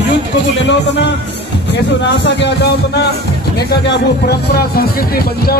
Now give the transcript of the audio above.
Youth ko bu lelo tana, esu rasa ge adao tana, neka ge abu parampara sanskriti banchao.